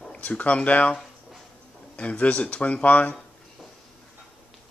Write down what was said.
To come down and visit Twin Pine.